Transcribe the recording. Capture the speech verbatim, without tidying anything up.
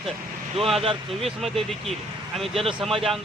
दोन हजार चोवीसमध्ये देखील आम्ही जलसमाधी आंदोलन.